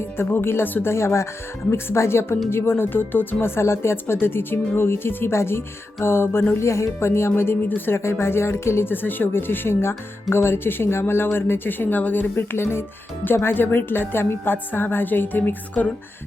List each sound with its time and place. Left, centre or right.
0.2 s speech: left